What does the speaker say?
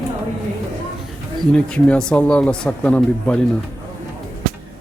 Yine kimyasallarla saklanan bir balina.